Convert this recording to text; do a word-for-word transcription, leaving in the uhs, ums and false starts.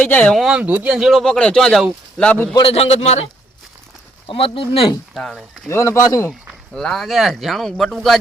જાય. હું આમ ધોતિયાનો છેડો પકડે, ચો જાવું? લાભ જ પડે સંગત મારે, સમજતું જ નહીં. તાણે. જો ને પાછું લાગે જાણું બટુકા.